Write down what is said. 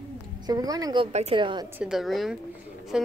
So we're going to go back to the room. So.